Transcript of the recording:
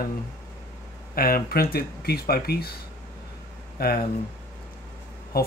and print it piece by piece, and